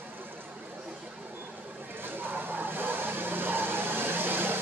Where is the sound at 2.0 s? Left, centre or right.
Right.